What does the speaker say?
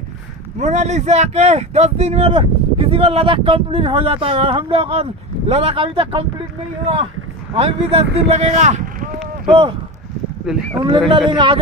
मनाली से आके 10 दिन में किसी को लद्दाख कंप्लीट हो जाता है और हम लोग का लद्दाख अभी तक कंप्लीट नहीं हुआ, हमें भी 10 दिन लगेगा। तो हम लोग आगे।